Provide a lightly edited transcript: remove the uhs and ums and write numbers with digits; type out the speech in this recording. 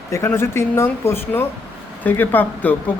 এখানে হচ্ছে 3 নং প্রশ্ন থেকে প্রাপ্ত।